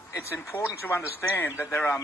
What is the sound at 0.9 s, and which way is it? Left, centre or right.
Speech, left.